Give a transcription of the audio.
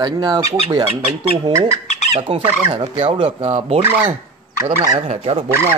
Đánh cuốc biển, đánh tu hú và công suất có thể nó kéo được 4 loa. Nó tóm lại nó có thể kéo được 4 loa.